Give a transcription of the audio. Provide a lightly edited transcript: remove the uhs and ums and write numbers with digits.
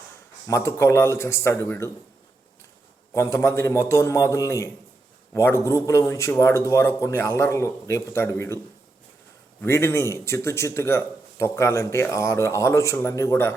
మత కొల్లాలు చేస్తాడు వీడు. కొంతమందిని మతోన్మాదుల్ని వాడు గ్రూపులో ఉంచి వాడు ద్వారా కొన్ని అల్లర్లు రేపుతాడు వీడు. వీడిని చిత్తు చిత్తుగా తొక్కాలంటే ఆ ఆలోచనలన్నీ కూడా.